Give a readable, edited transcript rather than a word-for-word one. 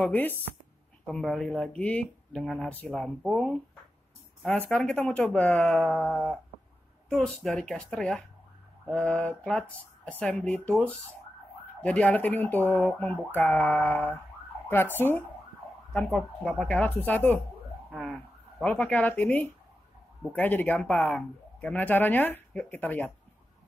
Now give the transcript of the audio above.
Habis kembali lagi dengan RC Lampung. Sekarang kita mau coba tools dari Caster ya, Clutch Assembly Tools. Jadi alat ini untuk membuka clutch shoe. Kan kalau nggak pakai alat susah tuh. Nah, kalau pakai alat ini bukanya jadi gampang. Gimana caranya? Yuk kita lihat.